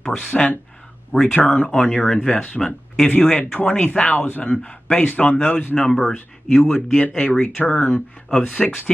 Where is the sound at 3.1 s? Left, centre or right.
Left.